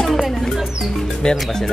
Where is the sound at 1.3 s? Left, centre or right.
Centre.